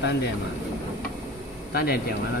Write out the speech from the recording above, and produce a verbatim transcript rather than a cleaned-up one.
单点嘛，单点点完了。